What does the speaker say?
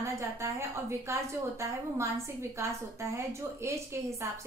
जाता है और विकास जो होता है वो मानसिक विकास होता है जो एज के हिसाब से।